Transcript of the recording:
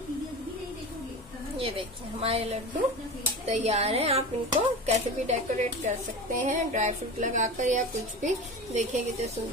ये देखिए हमारे लड्डू तैयार हैं। आप इनको कैसे भी डेकोरेट कर सकते हैं, ड्राई फ्रूट लगाकर या कुछ भी। देखिए कितने सुंदर।